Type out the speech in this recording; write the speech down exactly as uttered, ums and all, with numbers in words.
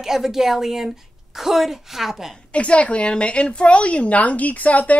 Evangelion could happen. Exactly, anime. And for all you non-geeks out there,